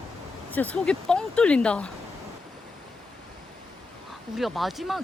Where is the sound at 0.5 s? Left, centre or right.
Centre.